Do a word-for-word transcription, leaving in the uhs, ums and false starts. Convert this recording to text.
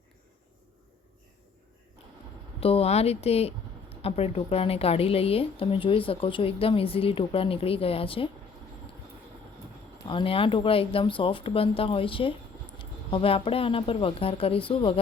તો આ રીતે આપણે ઢોકળાને કાઢી લઈએ. તમે જોઈ શકો છો, એકદમ ઇઝીલી ઢોકળા નીકળી ગયા છે અને આ ઢોકળા એકદમ સોફ્ટ બનતા હોય છે. હવે આપણે આના પર વઘાર કરીશું. વઘાર.